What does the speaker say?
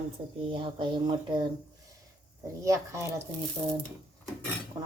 आमचं ते हा काही मटण. तर या खायला तुम्ही पण.